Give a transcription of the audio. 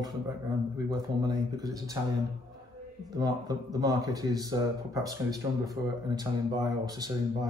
From the background, it'll be worth more money because it's Italian. The market is perhaps going to be stronger for an Italian buyer or Sicilian buyer.